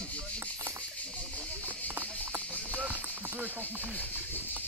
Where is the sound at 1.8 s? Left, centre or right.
Right.